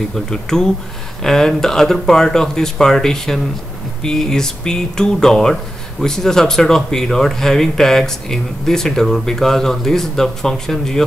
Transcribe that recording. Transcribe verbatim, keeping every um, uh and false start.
Equal to two, and the other part of this partition P is P two dot, which is a subset of P dot having tags in this interval, because on this the function g of